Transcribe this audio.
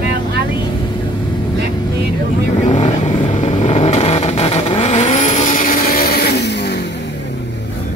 Mel Ali, left lane, Romario.